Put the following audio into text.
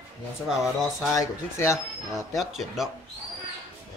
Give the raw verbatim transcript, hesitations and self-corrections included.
Mình sẽ vào đo size của chiếc xe và test chuyển động.